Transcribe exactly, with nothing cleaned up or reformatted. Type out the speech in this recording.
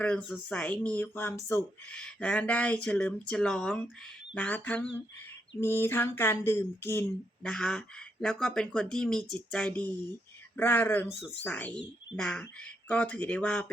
เริงสดใสมีความสุขนะได้เฉลิมฉลองนะทั้งมีทั้งการดื่มกินนะคะ แล้วก็เป็นคนที่มีจิตใจดี ร่าเริงสดใสนะก็ถือได้ว่า